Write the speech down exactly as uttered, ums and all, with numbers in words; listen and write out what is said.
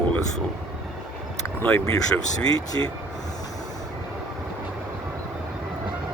Колесо. Найбільше в світі.